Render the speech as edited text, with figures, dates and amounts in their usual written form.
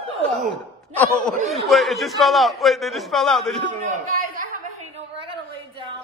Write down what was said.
Oh, wait, it just fell out. Wait, they just fell out. They just No, guys, I have a hangover. I got to lay down.